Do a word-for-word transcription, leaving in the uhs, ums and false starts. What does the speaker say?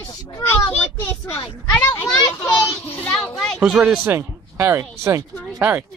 I with this one. I don't like cake. I don't like Who's ready to sing? Harry, sing. Harry.